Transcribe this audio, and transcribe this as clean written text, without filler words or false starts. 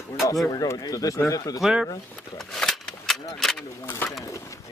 Oh, so we're going. So this was it for the Clear. We're not going to 110.